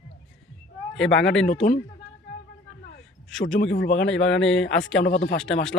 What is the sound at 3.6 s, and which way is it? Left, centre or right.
Speech, left.